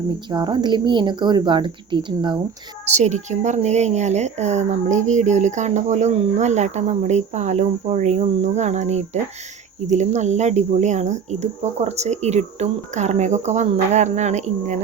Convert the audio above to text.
മിക്കവാറും അതിൽ മീനൊക്കെ ഒരുപാട് കിട്ടിയിട്ടുണ്ടാവും. ശരിക്കും പറഞ്ഞു കഴിഞ്ഞാൽ നമ്മൾ ഈ വീഡിയോയിൽ കാണുന്ന പോലെ ഒന്നും അല്ലാട്ടോ നമ്മുടെ ഈ പാലവും പുഴയും ഒന്നും കാണാനായിട്ട്. ഇതിലും നല്ല അടിപൊളിയാണ്. ഇതിപ്പോൾ കുറച്ച് ഇരുട്ടും കാർമേഘമൊക്കെ വന്ന കാരണമാണ് ഇങ്ങനെ.